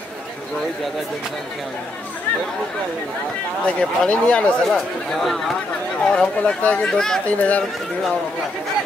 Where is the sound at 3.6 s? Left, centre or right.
Centre.